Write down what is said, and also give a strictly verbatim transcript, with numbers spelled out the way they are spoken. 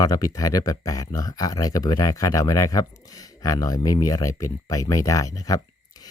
เราปิดท้ายด้วย แปดแปด เนาะอะไรก็เป็นไปได้คาดเดาไม่ได้ครับ ฮานอยไม่มีอะไรเป็นไปไม่ได้นะครับ